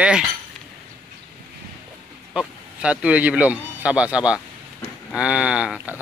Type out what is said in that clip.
Oh, satu lagi belum. Sabar, sabar. Ha, tak.